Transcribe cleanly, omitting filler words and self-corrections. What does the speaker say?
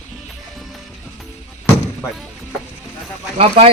Bye. Bye.